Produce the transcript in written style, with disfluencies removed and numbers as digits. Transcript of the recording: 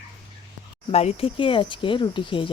বাড়ি থেকে আজকে রুটি খেয়ে।